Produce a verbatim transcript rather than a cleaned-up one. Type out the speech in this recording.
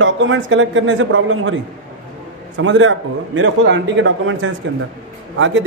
Documents collect करने से problem हो रही, समझ रहे हैं आप? मेरे खुद आंटी के डॉक्यूमेंट्स हैं इसके अंदर आके।